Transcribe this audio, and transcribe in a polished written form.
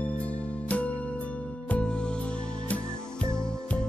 (no speech)